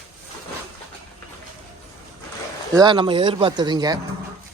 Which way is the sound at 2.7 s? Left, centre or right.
Centre.